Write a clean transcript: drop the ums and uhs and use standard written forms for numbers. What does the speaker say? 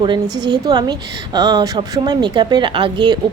করে নিচ্ছি। যেহেতু আমি সবসময় মেকআপের আগে।